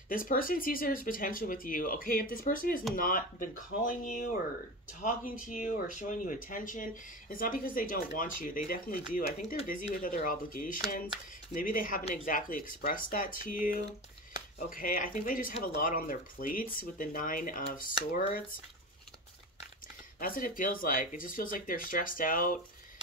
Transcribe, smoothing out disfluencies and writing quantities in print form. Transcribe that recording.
This person sees there's potential with you. Okay, if this person has not been calling you or talking to you or showing you attention, it's not because they don't want you. They definitely do. I think they're busy with other obligations. Maybe they haven't exactly expressed that to you. Okay, I think they just have a lot on their plates with the Nine of Swords. That's what it feels like. It just feels like they're stressed out.